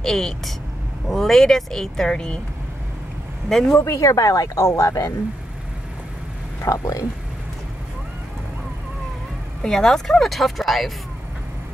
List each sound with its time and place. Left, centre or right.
0.0 s speech: centre
3.7 s speech: left
6.6 s speech: left
9.6 s speech: centre